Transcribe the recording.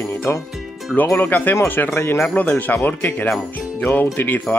Finito. Luego lo que hacemos es rellenarlo del sabor que queramos. Yo utilizo